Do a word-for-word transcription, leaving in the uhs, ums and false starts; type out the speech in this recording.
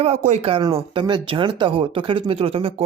એવા કોઈ કારણો તમે જાણતા હો તો ખેડૂત મિત્રો, તમે.